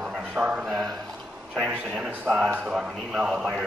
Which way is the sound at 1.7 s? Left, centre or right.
Right.